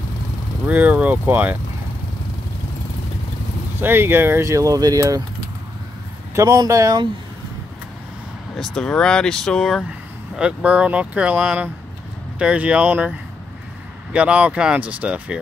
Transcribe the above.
Real, real quiet. So there you go. There's your little video. Come on down. It's the Variety Store, Oakboro, North Carolina. There's your owner. Got all kinds of stuff here.